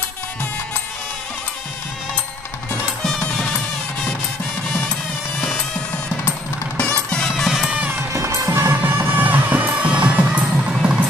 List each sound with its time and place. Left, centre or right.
3.0 s music: centre
6.8 s music: centre
7.9 s music: right; by 10.7 s centre
10.7 s music: centre